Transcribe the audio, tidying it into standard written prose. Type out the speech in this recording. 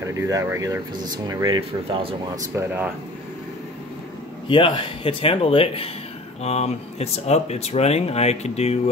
Gotta do that regular because it's only rated for 1,000 watts, but yeah, it's handled it. It's up, it's running. I could do